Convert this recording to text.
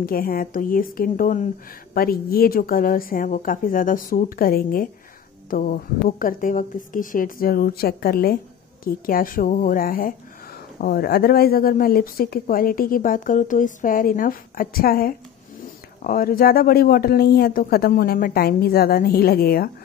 के हैं, तो ये स्किन टोन पर ये जो कलर्स हैं वो काफ़ी ज़्यादा सूट करेंगे। तो बुक करते वक्त इसकी शेड्स ज़रूर चेक कर लें कि क्या शो हो रहा है। और अदरवाइज़ अगर मैं लिपस्टिक की क्वालिटी की बात करूँ तो इस फेयर इनफ अच्छा है और ज़्यादा बड़ी बॉटल नहीं है तो ख़त्म होने में टाइम भी ज़्यादा नहीं लगेगा।